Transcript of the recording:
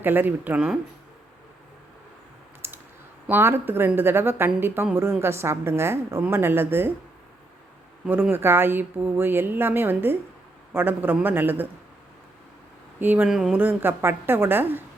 கிளறி விட்டுறணும். வாரத்துக்கு 2 தடவை கண்டிப்பாக முருங்கைக்காய் சாப்பிடுங்க, ரொம்ப நல்லது. முருங்கைக்காய், பூவு எல்லாமே வந்து உடம்புக்கு ரொம்ப நல்லது. ஈவன் முருங்கைக்காய் பட்டை கூட.